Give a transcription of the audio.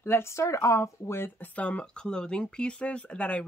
Let's start off with some clothing pieces that I